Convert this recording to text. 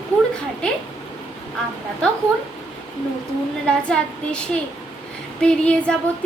পুকুর ঘাটে আমরা তখন নতুন রাজার দেশে পেরিয়ে যাব।